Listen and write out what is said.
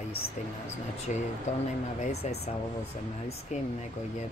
Istina. Znači, to nema veze sa ovozemaljskim, nego je.